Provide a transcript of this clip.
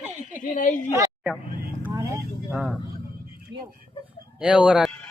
હા, એ ઓરા.